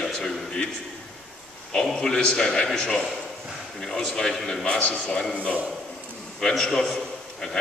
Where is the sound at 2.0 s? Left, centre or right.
Centre.